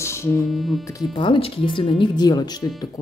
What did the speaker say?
Вот такие палочки, если на них делать, что это такое?